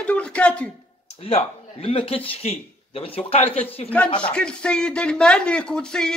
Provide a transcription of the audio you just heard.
والكاتب. لا، لما كتشكي دابا انت وقع لك هادشي في المقاطعة. كنشكي السيد الملك والسيد.